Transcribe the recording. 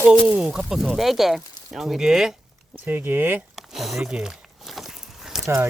오, 갓버섯. 4개. 두 개, 세 개, 자, 네 개. 자,